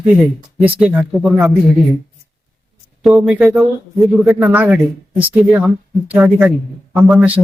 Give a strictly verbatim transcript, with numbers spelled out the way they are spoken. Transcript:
है, इसके घाटकोपर में अब भी घटी है। तो मैं कहता हूँ, ये दुर्घटना ना घटे, इसके लिए हम मुख्य अधिकारी अंबरनाथ।